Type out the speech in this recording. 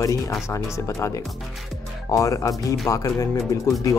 बड़ी ही आसानी से बता देगा। और अभी बाकरगंज में बिल्कुल